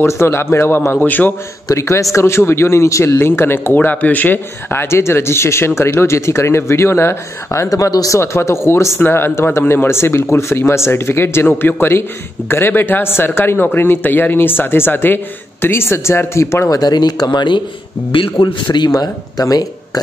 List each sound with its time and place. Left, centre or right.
0.0 s a man's voice: left
0.9 s a man's voice: left
1.7 s a man's voice: left
3.2 s a man's voice: left
7.7 s speech: left
8.2 s a man's voice: left
16.6 s speech: left
18.8 s speech: left